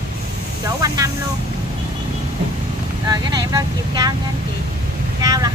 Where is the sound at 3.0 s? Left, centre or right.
Centre.